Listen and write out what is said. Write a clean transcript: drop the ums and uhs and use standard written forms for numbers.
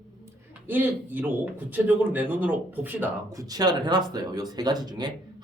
1, 2로 구체적으로 내 눈으로 봅시다. 구체화를 해놨어요. 요 세 가지 중에.